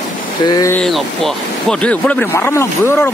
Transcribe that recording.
எங்க அப்பா இவ்வளோ பெரிய மரமெல்லாம் வேரோட.